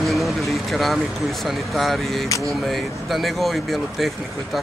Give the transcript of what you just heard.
Nudili i keramiku i sanitarije i gume i da ne govorim bijelu tehniku i tako.